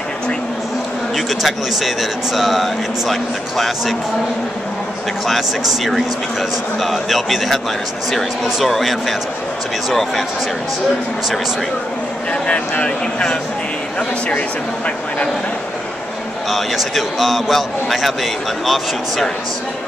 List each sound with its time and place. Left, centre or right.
1.1 s a man's voice: centre
5.2 s a man's voice: centre
12.3 s speech: left
16.4 s a man's voice: centre